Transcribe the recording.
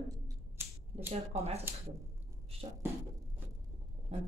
باش نبقاو معاها تخدم. شفتوا؟